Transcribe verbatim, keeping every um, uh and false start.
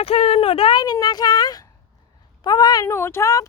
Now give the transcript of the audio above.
คืนหนูด้วยนะคะ เพราะว่าหนูชอบ